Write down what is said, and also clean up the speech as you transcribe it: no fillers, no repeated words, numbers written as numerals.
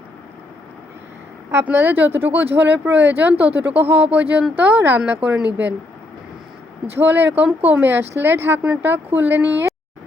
আপনাদের যতটুকু ঝোলের প্রয়োজন ততটুকু হওয়া পর্যন্ত রান্না করে নেবেন। ঝোল এরকম কমে আসলে ঢাকনাটা খুলে নিয়ে।